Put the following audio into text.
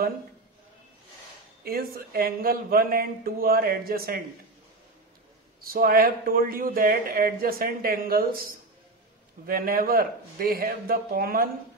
Is angle 1 and 2 are adjacent. So I have told you that adjacent angles, whenever they have the common